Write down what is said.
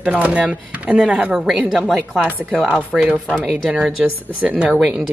On them. And then I have a random like Classico Alfredo from a dinner just sitting there waiting to